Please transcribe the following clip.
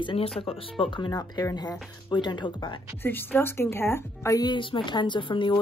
And yes, I've got a spot coming up here and here, but we don't talk about it. So just our skincare. I use my cleanser from the